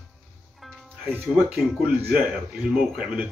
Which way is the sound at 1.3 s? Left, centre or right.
Centre.